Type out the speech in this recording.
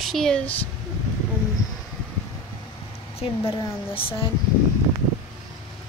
She is. See better on this side.